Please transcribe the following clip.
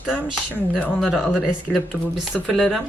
Şimdi onları alır, eski laptopu bir sıfırlarım.